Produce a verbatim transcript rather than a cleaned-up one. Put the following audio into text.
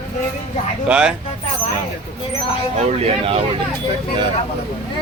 काय हा. आवडली आहे ना, आवडली. हा.